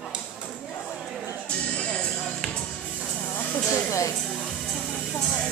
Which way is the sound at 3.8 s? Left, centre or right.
Left.